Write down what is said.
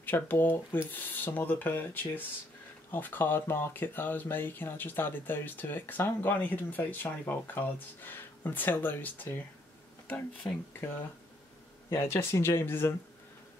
Which I bought with some other purchase off Cardmarket that I was making. I just added those to it because I haven't got any Hidden Fates Shiny Vault cards until those two. I don't think, yeah, Jesse and James isn't.